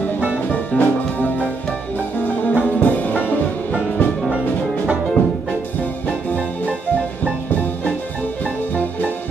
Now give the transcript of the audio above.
(no speech)